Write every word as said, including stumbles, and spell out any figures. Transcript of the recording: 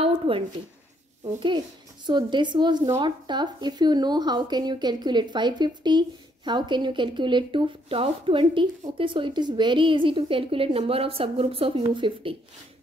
Tau twenty. Okay, so this was not tough. If you know how can you calculate five fifty, how can you calculate two tau twenty. Okay, so it is very easy to calculate number of subgroups of U fifty.